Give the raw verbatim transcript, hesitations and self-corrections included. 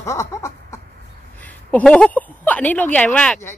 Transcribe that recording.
โอ้โห อันนี้ลูกใหญ่มาก ใหญ่